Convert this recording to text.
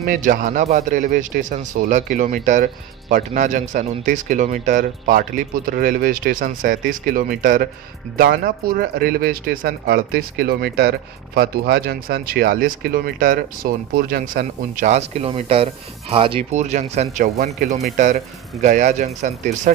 में Jehanabad railway station 16 kilometre, Patna junction 29 kilometre, Pataliputra railway station 37 kilometre, Danapur railway station 38 kilometre, Fatuha junction 46 kilometre, Sonpur junction 49 kilometre, Hajipur junction 54 kilometre, Gaya junction 63।